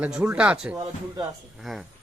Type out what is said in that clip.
মানে ঝুলটা আছে। ঝুলটা আছে। হ্যাঁ।